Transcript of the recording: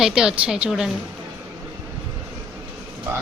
అయితే వచ్చాయి చూడండి.